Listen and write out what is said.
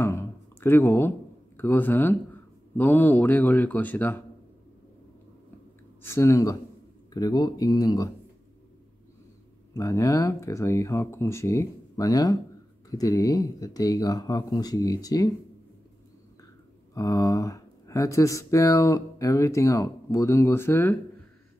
그리고 그것은 너무 오래 걸릴 것이다. 쓰는 것 그리고 읽는 것. 만약, 그래서 이 화학 공식, 만약 그들이, they가 화학 공식이겠지. Had to spell everything out, 모든 것을.